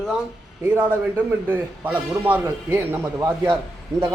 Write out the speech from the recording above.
தான் நீராட வேண்டும் என்று பல குருமார்கள், ஏன் நமது வாத்தியார் இந்த.